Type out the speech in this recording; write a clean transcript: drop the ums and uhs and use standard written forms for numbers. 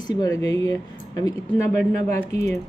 सी बढ़ गई है, अभी इतना बढ़ना बाकी है।